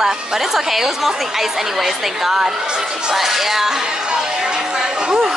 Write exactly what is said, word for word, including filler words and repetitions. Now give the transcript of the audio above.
Left, but it's okay. It was mostly ice anyways, thank God. But yeah. Whew.